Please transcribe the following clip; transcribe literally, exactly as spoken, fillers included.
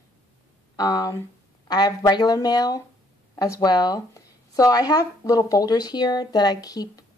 Um, I have regular mail as well. So I have little folders here that I keep.